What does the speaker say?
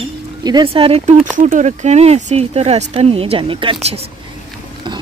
इधर सारे टूट फूट हो रखे हैं ना, ऐसे ही तो रास्ता नहीं है जाने का अच्छे से।